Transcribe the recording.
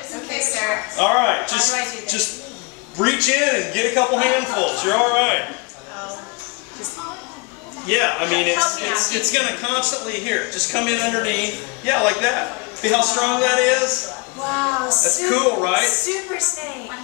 Okay, sir. All right, just reach in and get a couple handfuls. You're all right. Oh, just Yeah, I mean, it's going to constantly here. Just come in underneath. Yeah, like that. See how strong that is? Wow. That's cool, right? Super snake.